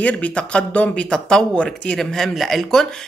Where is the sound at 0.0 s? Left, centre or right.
Left.